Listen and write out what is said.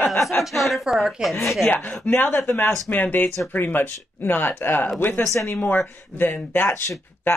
So much harder for our kids, too. Yeah. Now that the mask mandates are pretty much not with us anymore, then that